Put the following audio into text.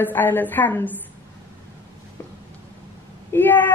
Isla's hands. Yeah.